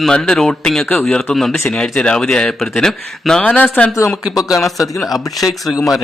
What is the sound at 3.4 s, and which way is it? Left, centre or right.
Speech, left.